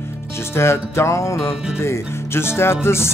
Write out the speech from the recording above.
Just at dawn of the day, just at the